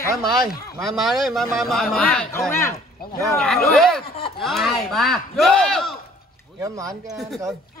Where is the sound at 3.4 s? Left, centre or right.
Centre.